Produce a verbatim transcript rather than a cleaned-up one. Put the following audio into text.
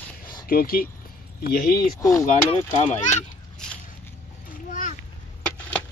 क्योंकि यही इसको उगाने में काम आएगी।